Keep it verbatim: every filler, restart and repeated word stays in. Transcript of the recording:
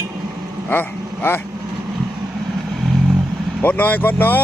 อ่ะไป กดหน่อยกดหน่อย